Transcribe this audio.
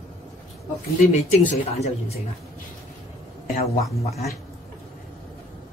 好，咁呢味蒸水蛋就完成啦。睇下滑唔滑啊？